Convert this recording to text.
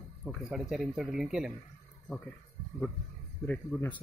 4.5 inch drilling केलं मी. Okay, good, great, good news.